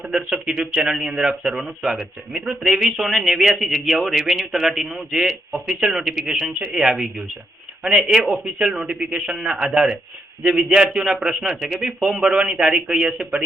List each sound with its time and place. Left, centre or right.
0.0 s a man's voice: centre